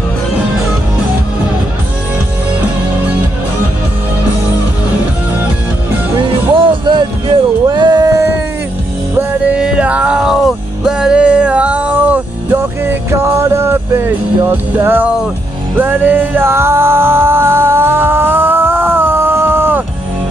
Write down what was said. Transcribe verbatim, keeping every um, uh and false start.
We won't let it get away. Let it out, let it out. Don't get caught up in yourself. Let it out.